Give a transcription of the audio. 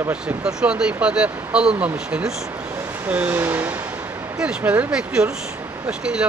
Başlayacaklar. Şu anda ifade alınmamış henüz. Gelişmeleri bekliyoruz. Başka ilave